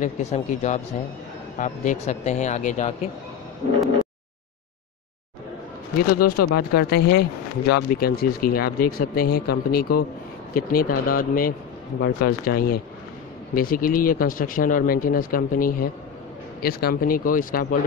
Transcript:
किस्म की जॉब्स हैं, आप देख सकते हैं आगे जाके। ये तो दोस्तों बात करते हैं जॉब वैकेंसीज़ की। आप देख सकते हैं कंपनी को कितनी तादाद में वर्कर्स चाहिए। बेसिकली ये कंस्ट्रक्शन और मेंटेनेंस कंपनी है। इस कंपनी को स्कैफोल्डर।